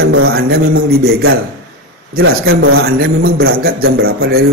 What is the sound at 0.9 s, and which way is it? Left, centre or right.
Speech, right.